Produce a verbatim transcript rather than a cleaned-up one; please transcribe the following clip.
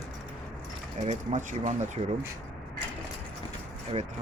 Evet, maç gibi anlatıyorum. Evet.